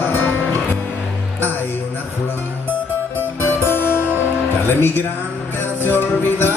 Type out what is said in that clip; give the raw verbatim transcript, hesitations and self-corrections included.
Hay una flor que al emigrante hace olvidar.